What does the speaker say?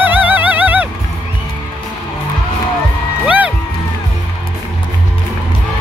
Woo!